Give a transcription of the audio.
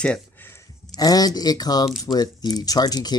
Tip. And it comes with the charging cable.